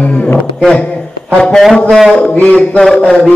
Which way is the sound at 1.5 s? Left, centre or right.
Centre.